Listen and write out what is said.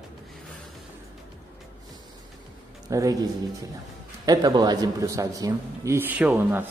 Дорогие зрители, это был 1+1. Еще у нас.